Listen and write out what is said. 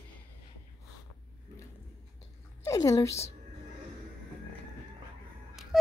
Hey, Lillers.